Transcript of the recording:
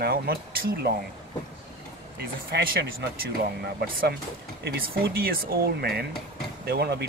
Now, not too long. It's a fashion is not too long now, but some, if it's 40 years old man, they want to be.